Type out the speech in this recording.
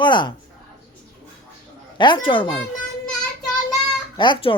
করা এক চড় মারো, এক চড়।